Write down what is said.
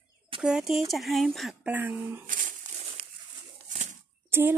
เพื่อที่จะให้ผักปลัง ที่